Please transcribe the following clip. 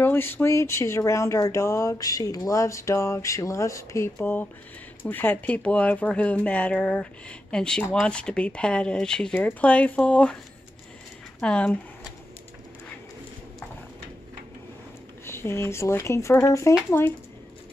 Really sweet. She's around our dogs. She loves dogs. She loves people. We've had people over who have met her, and she wants to be petted. She's very playful. She's looking for her family.